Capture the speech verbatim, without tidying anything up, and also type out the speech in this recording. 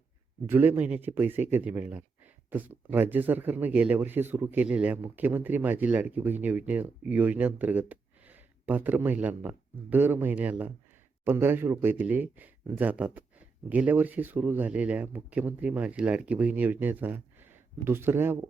जुलै महिन्याचे पैसे कधी मिळणार? तर राज्य सरकारनं गेल्या वर्षी सुरू केलेल्या मुख्यमंत्री माझी लाडकी बहीण योजने योजनेअंतर्गत पात्र महिलांना दर महिन्याला पंधराशे रुपये दिले जातात. गेल्या वर्षी सुरू झालेल्या मुख्यमंत्री माझी लाडकी बहीण योजनेचा दुसऱ्या.